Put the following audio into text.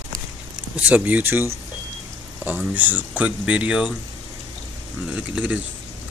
What's up, YouTube? This is a quick video. Look at this.